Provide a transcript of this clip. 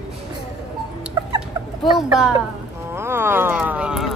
Pumbaa.